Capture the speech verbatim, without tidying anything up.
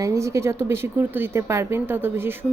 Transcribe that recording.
নিজেকে যত বেশি গুরুত্ব দিতে পারবেন তত বেশি।